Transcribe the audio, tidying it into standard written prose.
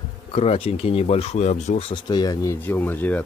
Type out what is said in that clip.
Кратенький небольшой обзор состояния дел на 9.